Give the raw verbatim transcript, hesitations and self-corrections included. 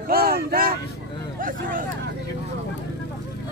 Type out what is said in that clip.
Bongda.